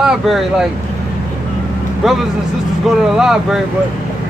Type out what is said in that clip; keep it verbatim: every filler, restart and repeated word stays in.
Library, like, brothers and sisters go to the library, but